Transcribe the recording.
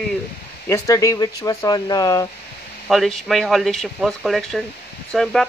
Yesterday, which was on my Holiday Shiffles collection. So I'm back.